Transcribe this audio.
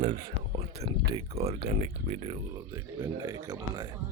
Authentic organic ভিডিওগুলো দেখবেন এই কামনায়।